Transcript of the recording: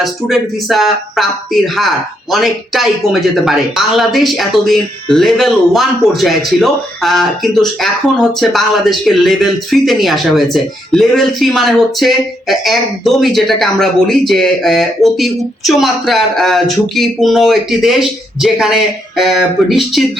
Student visa প্রাপ্তির হার অনেকটাই কমে যেতে পারে। বাংলাদেশ এতদিন লেভেল 1 পর্যায়ে ছিল, কিন্তু এখন হচ্ছে বাংলাদেশকে লেভেল 3-তে নিয়ে আসা হয়েছে। লেভেল 3 মানে হচ্ছে একদমই যেটাকে আমরা বলি যে অতি উচ্চ মাত্রার ঝুঁকিপূর্ণ একটি দেশ, যেখানে নিশ্চিত।